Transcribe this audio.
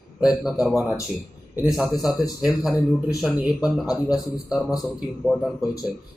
પ્રયત્ન કરવાના છીએ. એની સાથે સાથે જ હેલ્થ અને ન્યુટ્રિશન એ પણ આદિવાસી વિસ્તારમાં સૌથી ઇમ્પોર્ટન્ટ હોય છે.